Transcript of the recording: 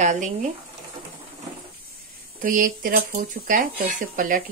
डाल देंगे। तो ये एक तरफ हो चुका है, तो इसे पलट।